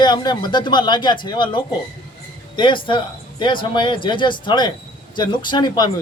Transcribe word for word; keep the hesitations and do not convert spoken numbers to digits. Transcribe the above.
અમને મદદમાં લાગ્યા છે એવા લોકો તે તે સમયે જે જે સ્થળે જે નુકસાની પામ્યું.